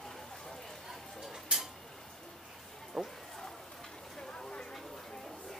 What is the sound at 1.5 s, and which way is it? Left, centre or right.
Tick-tock, right.